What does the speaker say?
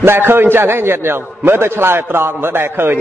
ដែលឃើញអញ្ចឹងហ៎ញាតិញោម? មើលទៅឆ្លើយត្រង់មើល ដែលឃើញ?